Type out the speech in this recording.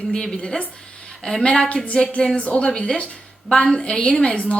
Diyebiliriz. Merak edecekleriniz olabilir. Ben yeni mezun